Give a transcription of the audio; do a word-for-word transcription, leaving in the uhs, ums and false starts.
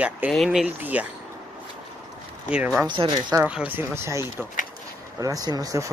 En el día. Miren, vamos a regresar, ojalá si no se ha ido. Ojalá si no se fue.